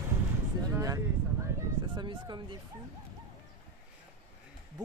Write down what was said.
C'est génial. Ça s'amuse comme des fous.